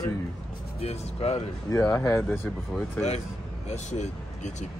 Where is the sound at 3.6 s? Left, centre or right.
Left.